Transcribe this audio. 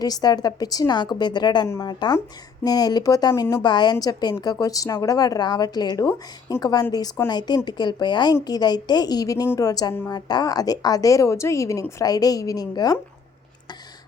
బెదిరిస్తాడు తప్పించి నాకు బెదరడు అనమాట. నేను వెళ్ళిపోతా మిన్ను బాయ్ అని చెప్పి వెనకకు వచ్చినా కూడా వాడు రావట్లేడు. ఇంకా వాడిని తీసుకొని అయితే ఇంటికి వెళ్ళిపోయా. ఇంక ఇదైతే ఈవినింగ్ రోజు అనమాట. అదే రోజు evening, Friday evening.